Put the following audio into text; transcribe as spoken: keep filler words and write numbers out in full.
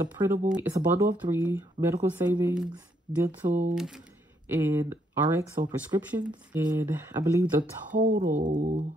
A printable, it's a bundle of three: medical savings, dental, and R X or prescriptions. And I believe the total